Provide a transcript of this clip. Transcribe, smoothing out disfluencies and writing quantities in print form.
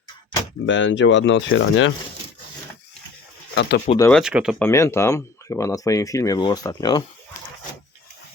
Będzie ładne otwieranie. A to pudełeczko to pamiętam. Chyba na twoim filmie było ostatnio.